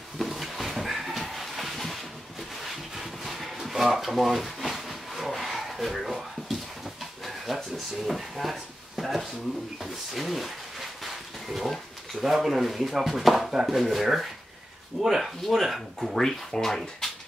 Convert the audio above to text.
Oh, come on. Oh, there we go. That's insane. That's absolutely insane. You know? So that one underneath, I'll put that back under there. What a great find.